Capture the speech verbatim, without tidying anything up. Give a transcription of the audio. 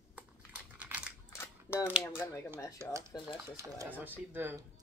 No, me, I'm gonna make a mess, y'all, because that's just who I am. That's what she do.